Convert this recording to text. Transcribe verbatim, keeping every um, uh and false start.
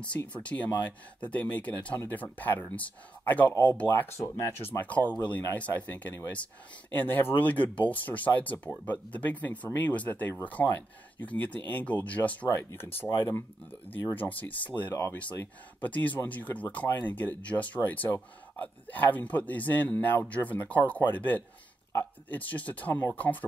Seat for T M I that they make in a ton of different patterns. I got all black, so it matches my car really nice, I think anyways. And they have really good bolster side support. But the big thing for me was that they recline. You can get the angle just right. You can slide them. The original seat slid, obviously. But these ones you could recline and get it just right. So, uh, having put these in and now driven the car quite a bit, uh, it's just a ton more comfortable.